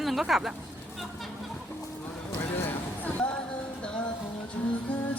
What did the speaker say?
หนึ่งก็กลับแล้ว